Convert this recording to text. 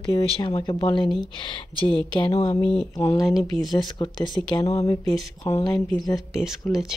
কেউ এসে আমাকে বলেনি যে কেন আমি অনলাইনে বিজনেস করতেছি, কেন আমি online business page খুলেছি।